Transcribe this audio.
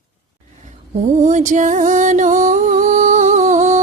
অ জান।